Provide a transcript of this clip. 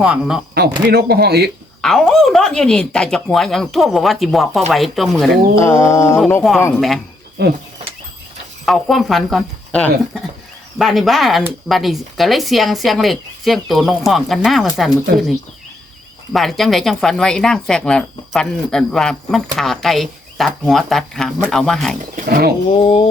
ห้องเนาะ เอ้ามีนกมาห้องอีก เอานอนอยู่นี่ตายจากหัวยังทั่วบอกว่าสิบอกพ่อไหวตัวมือนั่น นกห้อง แหม เออ เอาความฝันก่อน อ่ะ บ้านนี้บ้านอันบ้านนี้ก็เลยเสียงเสียงเหล็กเสียงตัวนกห้องกันหน้าว่าสั่นเมื่อคืนนี่บ้านนี้จังไดจังฝันไว้อีนางแซกล่ะฝันอันว่ามันขาไก่ตัดหัวตัดหางมันเอามาให้ เอ้า โอ้